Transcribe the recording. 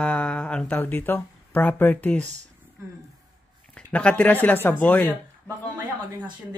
Anong tawag dito? Properties. Nakatira sila sa Boyle. Baka mamaya maging hasyendero.